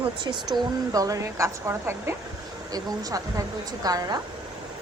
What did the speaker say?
হচ্ছে স্টোন ডলারের কাজ করা থাকবে এবং সাথে থাকবে হচ্ছে গারারা।